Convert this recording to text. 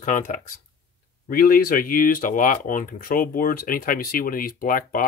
contacts. Relays are used a lot on control boards. Anytime you see one of these black boxes,